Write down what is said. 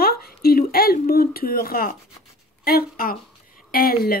Il ou elle montera. R A L.